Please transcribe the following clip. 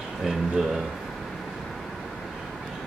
And.